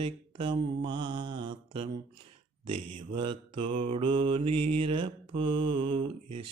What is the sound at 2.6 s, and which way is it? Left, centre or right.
Mantra, right.